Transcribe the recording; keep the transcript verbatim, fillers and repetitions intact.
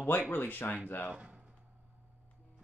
White really shines out.